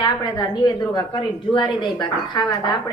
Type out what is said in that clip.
આપણે તો નિવેદ રોગા કરીને જુવારી દઈ, બાકી ખાવા તો આપણે.